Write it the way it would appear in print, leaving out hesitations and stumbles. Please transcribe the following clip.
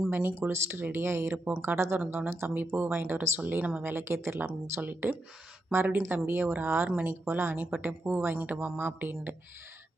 பண்ணி குளிச்சுட்டு ரெடியாக இருப்போம். கடை திறந்தோன்னே தம்பி பூ வாங்கிட்டு வர சொல்லி நம்ம விளக்கேற்றிடலாம் அப்படின்னு சொல்லிட்டு மறுபடியும் தம்பியை ஒரு 6 மணிக்கு போல் அனுப்பிட்டேன், பூ வாங்கிட்டு வாம்மா அப்படின்ட்டு.